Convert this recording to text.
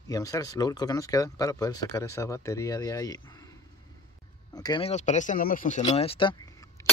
Y vamos a ver, es lo único que nos queda para poder sacar esa batería de ahí. Ok, amigos, para este no me funcionó esta.